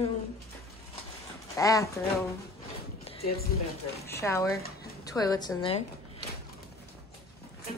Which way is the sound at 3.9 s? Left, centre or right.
Centre.